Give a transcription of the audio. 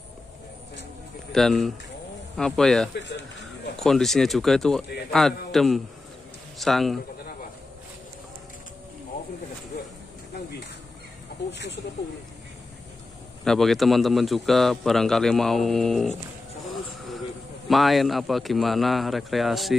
Dan apa ya, kondisinya juga itu adem sang. Nah, bagi teman-teman juga barangkali mau main apa gimana, rekreasi.